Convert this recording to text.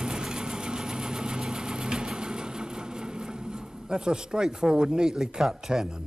That's a straightforward, neatly cut tenon.